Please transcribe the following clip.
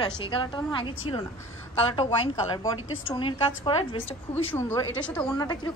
আসে। এই কালারটা আমার আগে ছিল না, কালারটা ওয়াইন কালার, বডিতে স্টোনের কাজ করা। ড্রেসটা খুবই সুন্দর। এটার সাথে ওড়নাটা কিরকম?